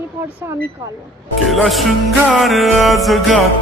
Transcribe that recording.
ফর্সা, আমি কালো। केला शृंगार आज.